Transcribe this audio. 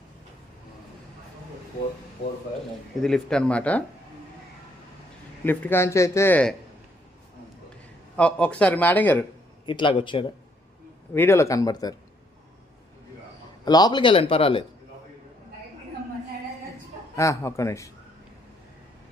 4 4 5 9. ఇది లిఫ్ట్ అనమాట. లిఫ్ట్ కాంచి అయితే ఒకసారి మేడం గారు ఇట్లాగ వచ్చారు, వీడియోలో కనబడతారు. లోపలికి వెళ్ళండి, పర్వాలేదు. ఒక్క నిమిషం.